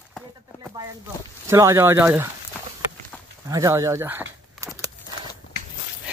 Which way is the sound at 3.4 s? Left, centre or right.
Centre.